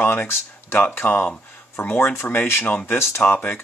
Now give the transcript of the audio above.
Electronics.com. For more information on this topic